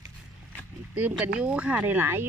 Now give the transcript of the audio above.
ตื่มกันอยู่ค่ะ ได้หลายอยู่